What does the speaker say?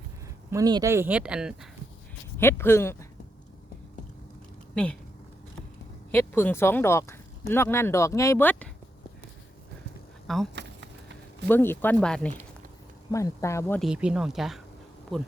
มื้อนี้ได้เห็ดอัน เห็ดผึ้ง นี่ เห็ดผึ้งสองดอก นอกนั้นดอกใหญ่เบิด เอา เบิ่งอีกก้อนบาทนี่ มันตาบ่ดีพี่น้องจ้ะ ปุ่น